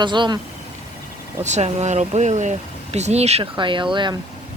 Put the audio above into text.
Разом оце ми робили пізніше хай, але.